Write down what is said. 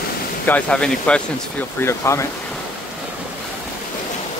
If you guys have any questions, feel free to comment.